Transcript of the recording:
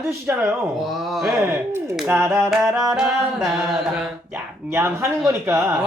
드시잖아요. 와. 네. 따라라라라라라 얌얌 하는 거니까.